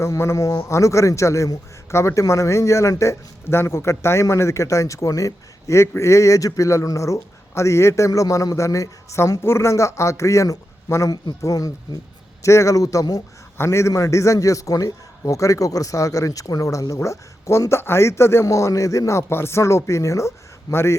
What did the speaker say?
మనము అనుకరించలేము. కాబట్టి మనం ఏం చేయాలంటే దానికి ఒక టైం అనేది కేటాయించుకొని ఏ ఏ ఏజ్ పిల్లలు ఉన్నారు, అది ఏ టైంలో మనము దాన్ని సంపూర్ణంగా ఆ క్రియను మనం చేయగలుగుతాము అనేది మనం డిజైన్ చేసుకొని ఒకరికొకరు సహకరించుకోవడం వల్ల కూడా కొంత అవుతుందేమో అనేది నా పర్సనల్ ఒపీనియను. మరి.